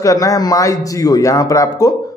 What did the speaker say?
करना है माई जियो। यहाँ पर आपको।